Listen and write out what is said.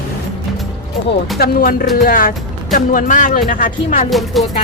โอ้โหจำนวนเรือจำนวนมากเลยนะคะ ที่มารวมตัวกัน